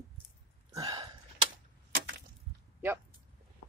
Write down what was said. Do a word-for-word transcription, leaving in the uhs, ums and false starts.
Yep.